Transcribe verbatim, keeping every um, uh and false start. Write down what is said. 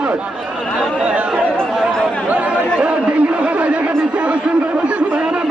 Dengue ভাইদেরকে দৃষ্টি আকর্ষণ করে বলতেছি ভাই আমার।